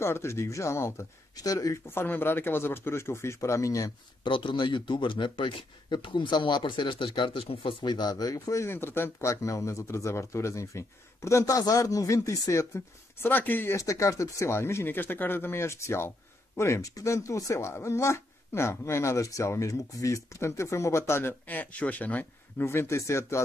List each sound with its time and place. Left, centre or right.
0.0 s speech: left
1.3 s speech: left
2.0 s speech: left
4.6 s speech: left
7.8 s speech: left
8.6 s speech: left
13.2 s speech: left
13.7 s speech: left
22.7 s speech: left